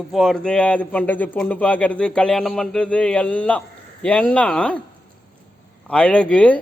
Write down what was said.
போகிறது, அது பண்ணுறது, பொண்ணு பார்க்கறது, கல்யாணம் பண்ணுறது எல்லாம். ஏன்னா அழகு.